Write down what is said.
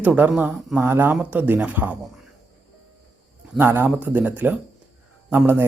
തുടർന്ന് നാലാമത്തെ ദിനഭാവം. നാലാമത്തെ ദിനത്തിൽ നമ്മൾ